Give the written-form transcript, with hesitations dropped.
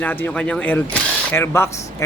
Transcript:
Natin yung kanyang airbox.